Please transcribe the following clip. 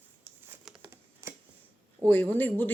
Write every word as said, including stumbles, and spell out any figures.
Ой, у них буде.